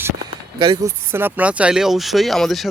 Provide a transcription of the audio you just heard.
গাড়ি খুঁজতেছেন, আপনারা চাইলে অবশ্যই আমাদের সাথে।